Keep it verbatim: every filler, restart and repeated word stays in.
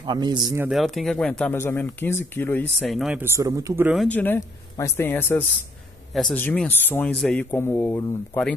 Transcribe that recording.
A mesinha dela tem que aguentar mais ou menos quinze quilos aí, cem. Não é uma impressora muito grande, né? Mas tem essas, essas dimensões aí, como quarenta.